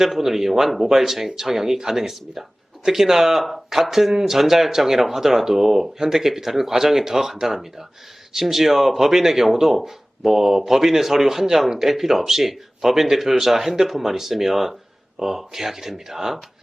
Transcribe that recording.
휴대폰을 이용한 모바일 청약이 가능했습니다. 특히나 같은 전자약정이라고 하더라도 현대캐피탈은 과정이 더 간단합니다. 심지어 법인의 경우도 뭐 법인의 서류 한 장 뗄 필요 없이 법인 대표자 핸드폰만 있으면 계약이 됩니다.